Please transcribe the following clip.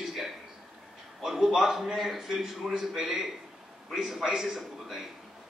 Characters. और वो बात हमने फिल्म शुरू होने से पहले बड़ी सफाई से सबको बताई।